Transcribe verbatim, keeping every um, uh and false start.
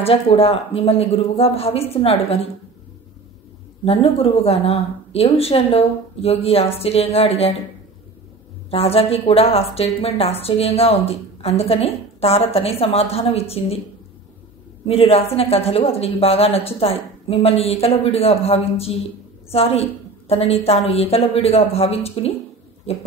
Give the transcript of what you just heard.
రాజా కూడా మిమ్మల్ని గురువుగా భావిస్తున్నాడు మరి. నన్ను గురువుగానా? ఏ విషయంలో? యోగి ఆశ్చర్యంగా అడిగాడు. రాజాకి కూడా ఆ స్టేట్మెంట్ ఆశ్చర్యంగా ఉంది. అందుకనే తార తనే సమాధానం ఇచ్చింది. మీరు రాసిన కథలు అతనికి బాగా నచ్చుతాయి. మిమ్మల్ని ఏకలవ్యుడిగా భావించి, సారీ, తనని తాను ఏకలవ్యుడిగా భావించుకుని.